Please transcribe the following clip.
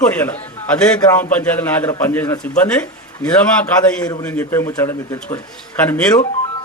అదే గ్రామ పంచాయతీ నా దగ్గర పనిచేసిన సిబ్బంది నిజమా కాదా ఈ ఎరుపు నేను చెప్పే ముచ్చట మీరు తెలుసుకోండి. కానీ మీరు